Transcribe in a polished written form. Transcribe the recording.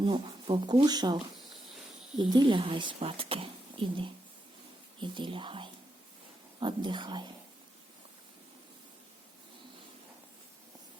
Ну, покушав. Іди лягай спатки. Іди. Іди лягай. Отдыхай.